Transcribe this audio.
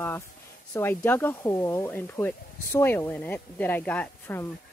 Off. So I dug a hole and put soil in it that I got from